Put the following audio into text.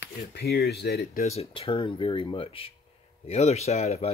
It appears that it doesn't turn very much. The other side, if I